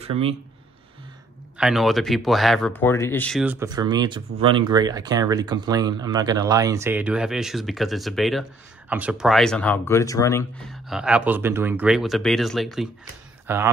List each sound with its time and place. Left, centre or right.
0.0 s speech: centre
1.6 s speech: centre